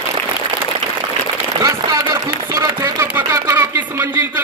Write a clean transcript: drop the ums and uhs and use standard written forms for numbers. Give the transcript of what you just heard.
रास्ता अगर खूबसूरत है तो पता करो किस मंजिल तक।